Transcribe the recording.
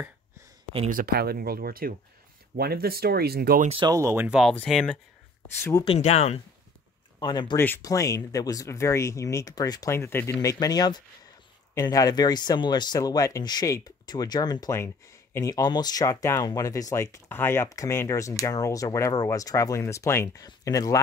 And he was a pilot in World War II. One of the stories in Going Solo involves him swooping down on a British plane that was a very unique British plane that they didn't make many of, and it had a very similar silhouette and shape to a German plane. And he almost shot down one of his like high up commanders and generals or whatever it was traveling in this plane. And it